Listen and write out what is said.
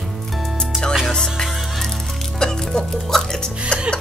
Telling us what?